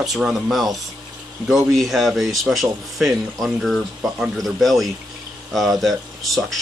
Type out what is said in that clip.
Around the mouth. Goby have a special fin under their belly that sucks.